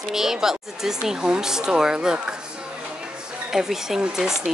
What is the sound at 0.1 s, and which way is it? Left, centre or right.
Speech, centre.